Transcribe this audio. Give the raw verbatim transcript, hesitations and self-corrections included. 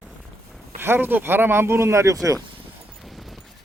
하루도 바람 안 부는 날이 없어요.